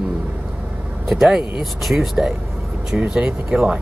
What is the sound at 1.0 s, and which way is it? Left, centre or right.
Speech, centre.